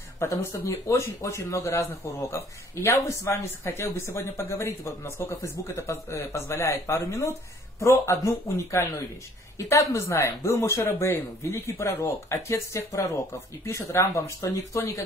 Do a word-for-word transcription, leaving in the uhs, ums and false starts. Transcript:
Потому что в ней очень-очень много разных уроков. И я бы с вами хотел бы сегодня поговорить, вот насколько Facebook это позволяет, пару минут, про одну уникальную вещь. Итак, мы знаем, был Моше Рабейну, великий пророк, отец всех пророков, и пишет Рамбам, что никто никогда